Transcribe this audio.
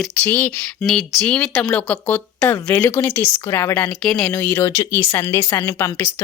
తీర్చి నీ జీవితంలో ఒక కొత్త వెలుగుని తీసుకురావడానికే నేను ఈరోజు ఈ సందేశాన్ని పంపిస్తున్నాను.